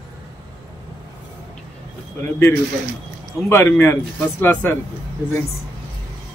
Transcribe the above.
எப்படி இருக்குது பாருங்க, ரொம்ப அருமையாக இருக்குது, ஃபஸ்ட் கிளாஸாக இருக்குது டிசைன்ஸ்.